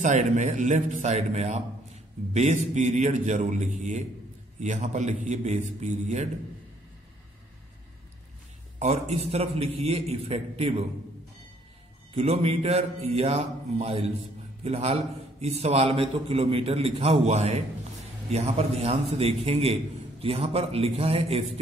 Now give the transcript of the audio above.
Side में, left side में आप बेस पीरियड जरूर लिखिए। यहां पर लिखिए बेस पीरियड और इस तरफ लिखिए इफेक्टिव किलोमीटर या माइल्स। फिलहाल इस सवाल में तो किलोमीटर लिखा हुआ है। यहां पर ध्यान से देखेंगे तो यहां पर लिखा है।